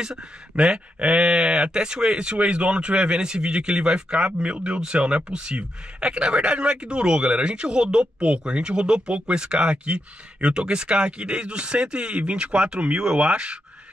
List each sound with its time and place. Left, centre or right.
0.0 s speech: right